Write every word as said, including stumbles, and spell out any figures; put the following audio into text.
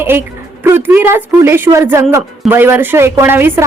एक पृथ्वीराज फुलेश्वर जंगम, वय वर्ष एकोणावीस.